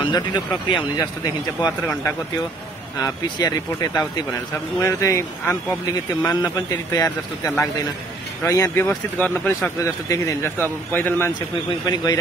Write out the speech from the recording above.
झन्झटिलो प्रक्रिया हुने जस्तो देखिन्छ। 72 घन्टाको त्यो PCR report यताउति भनेर छ। उनीहरू चाहिँ आम पब्लिकले त्यो मान्न पनि त्यति तयार जस्तो त्यहाँ लाग्दैन र यहाँ व्यवस्थित गर्न पनि सक्ने जस्तो देखिँदैन। जस्तो अब पैदल मान्छे कोही कोही पनि गइरहेको।